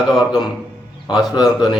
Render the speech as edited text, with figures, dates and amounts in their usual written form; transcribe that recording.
వర్గం ఆశీర్వాదంతో.